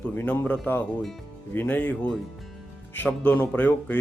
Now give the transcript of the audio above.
તો વિનમ્રતા હોય, વિનય હોય, શબ્દોનો પ્રયોગ કઈ.